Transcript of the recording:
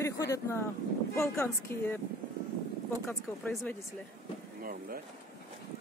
Переходят на балканского производителя. Норм, да?